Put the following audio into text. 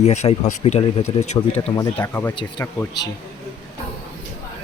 ESI হসপিটালের ভেতরের ছবিটা তোমাদের দেখাবার চেষ্টা করছি।